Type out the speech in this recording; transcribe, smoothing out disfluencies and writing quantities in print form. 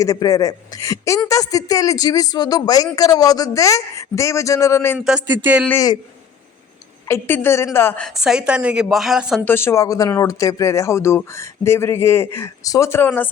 ಪ್ರಿಯರೇ. ಇಂಥ ಸ್ಥಿತಿಯಲ್ಲಿ ಜೀವಿಸುವುದು ಭಯಂಕರವಾದದ್ದೇ. ದೇವ ಜನರನ್ನು ಇಂಥ ಸ್ಥಿತಿಯಲ್ಲಿ ಇಟ್ಟಿದ್ದರಿಂದ ಸೈತಾನಿಗೆ ಬಹಳ ಸಂತೋಷವಾಗುವುದನ್ನು ನೋಡುತ್ತೇವೆ ಪ್ರಿಯರೇ. ಹೌದು, ದೇವರಿಗೆ ಸ್ತೋತ್ರವನ್ನು.